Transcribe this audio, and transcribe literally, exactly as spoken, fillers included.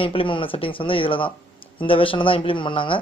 Implement பண்ண settings வந்து இதில் தான், இந்த வெர்ஷனில் தான் இம்ப்ளிமெண்ட் பண்ணாங்க.